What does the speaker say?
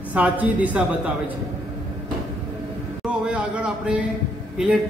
સાચી દિશા બતાવે છે. તો હવે આગળ આપણે.